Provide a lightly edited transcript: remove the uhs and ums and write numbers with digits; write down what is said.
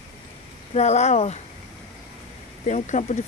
Pra lá, ó, tem um campo de